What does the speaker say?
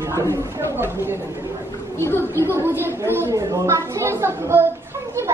이거 뭐지? 그 마트에서 그거 편지.